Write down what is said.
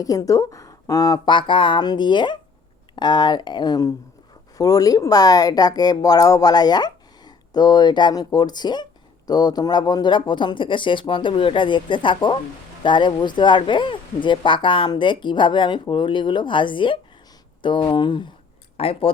কিন্তু পাকা আম দিয়ে আর ফুরুলি বা এটাকে বড়াও বলা যায়, তো এটা আমি করছি। তো তোমরা বন্ধুরা প্রথম থেকে শেষ পর্যন্ত ভিডিওটা দেখতে থাকো, তাহলে বুঝতে পারবে যে পাকা আম দিয়ে কীভাবে আমি ফুরুলিগুলো ভাজছি। তো আমি।